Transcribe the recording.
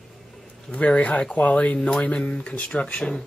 Very high quality Neumann construction.